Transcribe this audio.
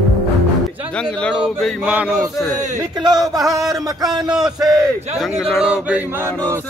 जंग लड़ो बेईमानों से, निकलो बाहर मकानों से, जंग लड़ो बेईमानों।